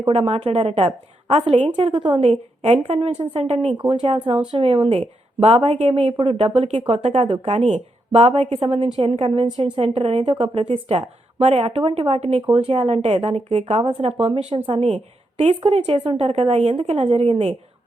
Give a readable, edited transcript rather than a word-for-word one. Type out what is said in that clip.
కూడా మాట్లాడారట. అసలు ఏం జరుగుతోంది? ఎన్ కన్వెన్షన్ సెంటర్ని కూల్చేయాల్సిన అవసరం ఏముంది? బాబాయ్కి ఏమీ ఇప్పుడు డబ్బులకి కొత్త కాదు. కానీ బాబాయ్కి సంబంధించి N convention centre అనేది ఒక ప్రతిష్ట. మరి అటువంటి వాటిని కూల్చేయాలంటే దానికి కావాల్సిన పర్మిషన్స్ అన్నీ తీసుకుని చేసుంటారు కదా! ఎందుకు ఇలా జరిగింది?